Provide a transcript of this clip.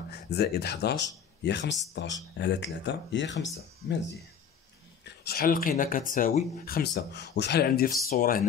زائد 11 هي 15 على 3 هي 5. مزيان. شحال لقينا كتساوي 5؟ وشحال عندي في الصورة هنا؟